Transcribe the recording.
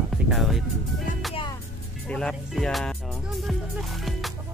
Ikaw ito. Tilapia. Tilapia. Oh. Doon, doon, doon.